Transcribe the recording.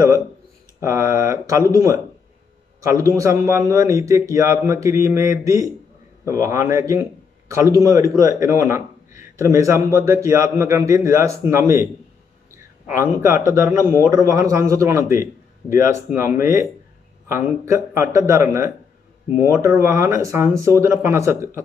කළුදුම සම්බන්ධව නීතිය ක්‍රියාත්මක කිරීමේදී වාහනයකින් කළුදුම වැඩිපුර එනවා නම් එතන මේ සම්බන්ධ ක්‍රියාත්මක කරන්න තියෙන 2009 අංක 8 දරන මෝටර් වාහන සංශෝධන පනතේ 2009 අංක 8 දරන මෝටර් වාහන සංශෝධන 57.